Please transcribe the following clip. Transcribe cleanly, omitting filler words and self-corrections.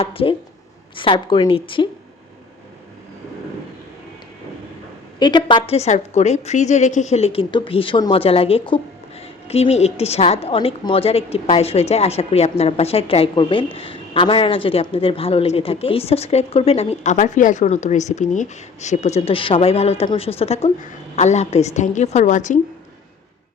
পাত্রে সার্ভ করে নিচ্ছি। এটা পাত্রে সার্ভ করে ফ্রিজে রেখে খেলে কিন্তু ভীষণ মজা লাগে, খুব ক্রিমি একটি স্বাদ, অনেক মজার একটি পায়েস হয়ে যায়। আশা করি আপনারা বাসায় ট্রাই করবেন। আমার রান্না যদি আপনাদের ভালো লেগে থাকে প্লিজ সাবস্ক্রাইব করবেন। আমি আবার ফিরে আসবো নতুন রেসিপি নিয়ে। সে পর্যন্ত সবাই ভালো থাকুন, সুস্থ থাকুন। আল্লাহ হাফেজ। Thank you for watching.